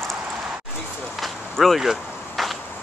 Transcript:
Really good.